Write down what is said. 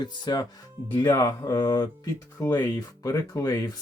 Для підклеїв, переклеїв.